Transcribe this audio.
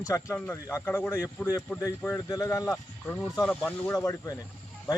అట్లా ఉన్నది. అక్కడ కూడా ఎప్పుడు ఎప్పుడు తెగిపోయేది తెలియదు. దానిలో 2-3 సార్లు బండ్లు కూడా పడిపోయినాయి.